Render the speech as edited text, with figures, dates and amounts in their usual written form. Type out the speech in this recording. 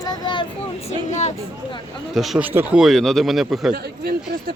Надо iPhone 17. Та що ж такое, надо мене пихати. Він просто.